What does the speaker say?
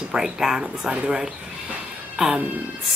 To break down at the side of the road.